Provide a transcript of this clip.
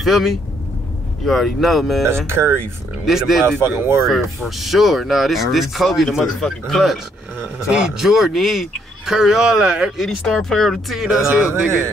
Feel me? You already know, man. That's Curry. This the motherfucking warrior. For sure. Nah, this Kobe the motherfucking clutch. He Jordan, he Curry, all that. Any star player on the team, that's him, nigga.